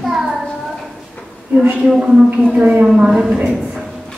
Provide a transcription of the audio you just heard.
Eu știu că în ochii tăi am mare preț.